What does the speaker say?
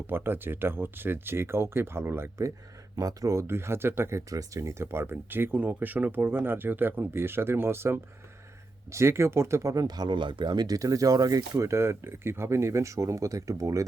দোপাট্টা, যেটা হচ্ছে যে কাউকে ভালো লাগবে। মাত্র 2000 টাকায় ড্রেসটি নিতে পারবেন, যে কোনো ওকেশনে পরবেন। আর যেহেতু এখন বিয়ে শাদীর মৌসুম, যে কেউ পরতে পারবেন, ভালো লাগবে। আমি ডিটেলে যাওয়ার আগে একটু এটা কিভাবে নেবেন, শোরুম কথা একটু বলে।